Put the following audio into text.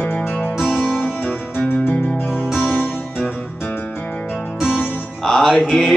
I hear.